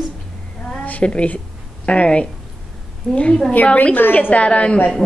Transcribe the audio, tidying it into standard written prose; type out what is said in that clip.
Should we? All right. Here, well, we can get that on.